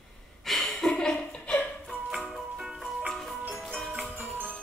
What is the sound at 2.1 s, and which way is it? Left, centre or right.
Music, centre.